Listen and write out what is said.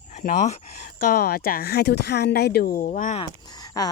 เนาะก็จะให้ทุกท่านได้ดูว่า